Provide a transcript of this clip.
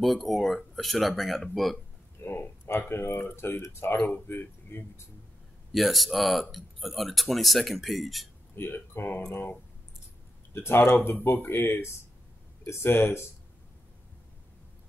Book, or should I bring out the book? Oh, I can tell you the title of it if you need me to. Yes, on the 22nd page. Yeah, come on. The title of the book is, it says,